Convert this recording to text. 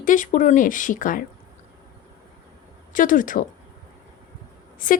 বিদ্বেষ পূরণের শিকার। চতুর্থ।